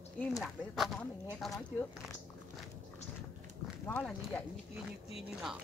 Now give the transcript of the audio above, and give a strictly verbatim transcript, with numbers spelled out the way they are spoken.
Im lặng để tao nói, mày nghe tao nói trước. Nó là như vậy, như kia, như kia, như nọ.